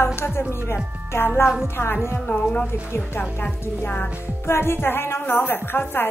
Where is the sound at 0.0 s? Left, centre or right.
Left.